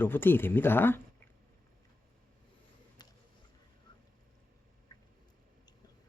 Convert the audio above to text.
부팅이 됩니다.